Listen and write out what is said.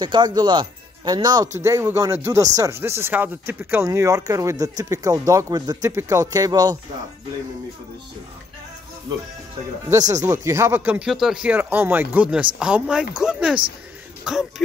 Как дела? And now today we're gonna do the search. This is how the typical New Yorker with the typical dog with the typical cable. Stop blaming me for this shit. Look, check it out. This is, look, you have a computer here. Oh my goodness. Oh my goodness. Computer.